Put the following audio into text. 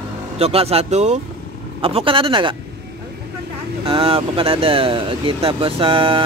Coklat satu. Apokat ada nggak, Kak? Apokat ada. Kita pesan.